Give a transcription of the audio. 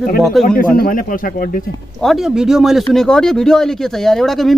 भएकै हुन् भने। पल्साको अडियो चाहिँ अडियो भिडियो मैले सुनेको अडियो भिडियो अहिले के छ यार, एउटाको।